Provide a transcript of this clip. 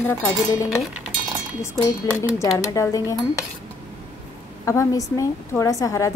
15 काजू ले लेंगे, जिसको एक ब्लेंडिंग जार में डाल देंगे हम। अब हम इसमें थोड़ा सा हरा।